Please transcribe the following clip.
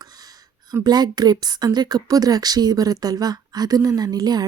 Black grapes ಅಂದರೆ ಕಪ್ಪು ದ್ರಾಕ್ಷಿ ಬರುತ್ತಲ್ವ, ಅದನ್ನು ನಾನಿಲ್ಲಿ.